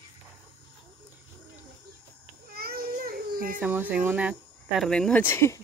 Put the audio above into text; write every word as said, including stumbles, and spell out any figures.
Aquí estamos en una tarde-noche.